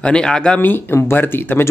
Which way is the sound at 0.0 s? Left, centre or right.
Centre.